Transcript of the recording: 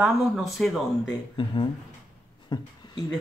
Vamos no sé dónde. Y